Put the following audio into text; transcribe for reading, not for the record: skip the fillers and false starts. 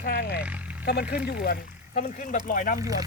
ข้างไง ถ้ามันขึ้นอยู่อะถ้ามันขึ้นแบบลอยน้ำอยู่อะ